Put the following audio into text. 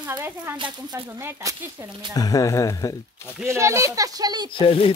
A veces anda con calzoneta, así se lo mira. Así Chelita, chelita. Chelita.